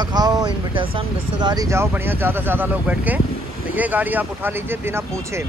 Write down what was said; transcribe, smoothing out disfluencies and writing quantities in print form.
खाओ, इनविटेशन, रिश्तेदारी जाओ, बढ़िया ज़्यादा से ज़्यादा लोग बैठ के। तो ये गाड़ी आप उठा लीजिए बिना पूछे।